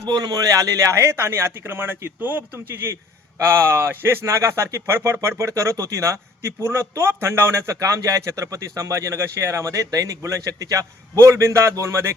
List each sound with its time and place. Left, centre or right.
0.1 s a man's voice: right